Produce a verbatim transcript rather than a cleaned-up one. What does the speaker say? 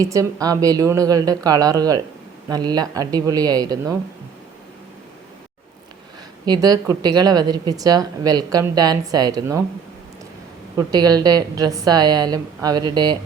പ്രത്യേകിച്ചും ആ ബലൂണുകളുടെ കളറുകൾ നല്ല അടിപൊളിയായിരുന്നു. ഇത് കുട്ടികൾ അവതരിപ്പിച്ച welcome dance ആയിരുന്നു. കുട്ടികളുടെ ഡ്രസ്സായാലും അവരുടെ.